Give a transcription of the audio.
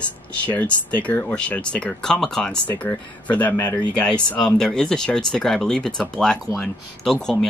Shared sticker, or shared sticker, Comic-Con sticker for that matter, you guys. There is a shared sticker. I believe it's a black one. Don't quote me.